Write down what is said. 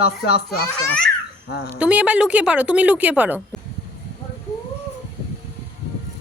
আস্তে আস্তে আস্তে আস্তে। হ্যাঁ। তুমি এবার লুকিয়ে পড়ো, তুমি লুকিয়ে পড়ো।